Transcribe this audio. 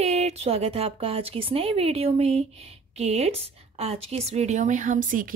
Kids, स्वागत है आपका आज की इस नई वीडियो में। किड्स, आज की इस वीडियो में हम सीखेंगे।